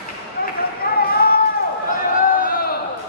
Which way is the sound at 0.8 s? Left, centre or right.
Left.